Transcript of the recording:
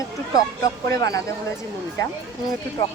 একটু টক টক করে বানাতে বলেছি মুড়িটা, একটু টক।